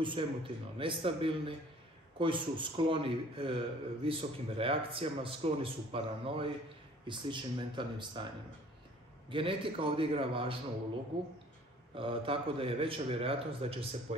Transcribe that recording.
Su emotivno nestabilni, koji su skloni visokim reakcijama, skloni su paranoji i sličnim mentalnim stanjima. Genetika ovdje igra važnu ulogu, tako da je veća vjerojatnost da će se